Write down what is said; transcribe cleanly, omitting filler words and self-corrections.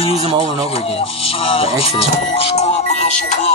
Use them over and over again. They're excellent.